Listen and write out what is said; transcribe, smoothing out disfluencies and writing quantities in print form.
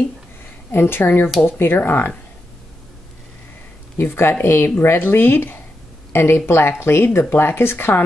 And turn your voltmeter on. You've got a red lead and a black lead. The black is common.